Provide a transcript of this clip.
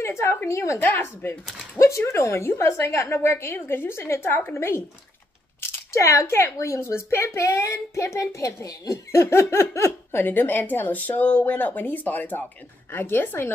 There talking to you and gossiping. What you doing? You must ain't got no work either because you sitting there talking to me. Child, Katt Williams was pimping, pimping, pimping. Honey, them antennas sure went up when he started talking. I guess ain't no